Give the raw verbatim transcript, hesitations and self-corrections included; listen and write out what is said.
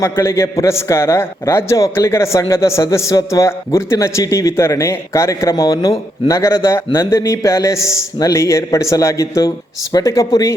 ಮಕ್ಕಳಿಗೆ ಪುರಸ್ಕಾರ, ರಾಜ್ಯ ಒಕ್ಕಲಿಗರ ಸಂಘದ ಸದಸ್ಯತ್ವ ಗುರುತಿನ ಚೀಟಿ ವಿತರಣೆ ಕಾರ್ಯಕ್ರಮವನ್ನು ನಗರದ ನಂದಿನಿ ಪ್ಯಾಲೇಸ್ನಲ್ಲಿ ಏರ್ಪಡಿಸಲಾಗಿತ್ತು. ಸ್ಫಟಿಕಪುರಿ.